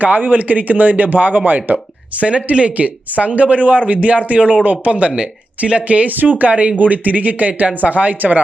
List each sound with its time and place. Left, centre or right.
0.0 s speech: right
6.4 s speech: right